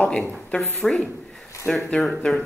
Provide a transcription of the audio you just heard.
They're free. They're